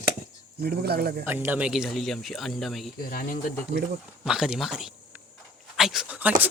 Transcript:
मीठ बघ लागला का? अंडा मॅगी झालेली आमची, अंडा मॅगी. राण्यांकच देतो. मीठ बघ. माका दे, माका दे. ऐक ऐक.